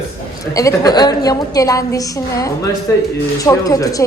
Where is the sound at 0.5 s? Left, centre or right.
Centre.